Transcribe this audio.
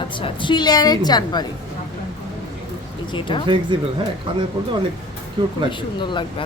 আচ্ছা, 3 লেয়ারের চাঁদবালি। এই যে এটা ফ্লেক্সিবল, হ্যাঁ, কানে পড়লে অনেক কিউট লাগবে, সুন্দর লাগবে।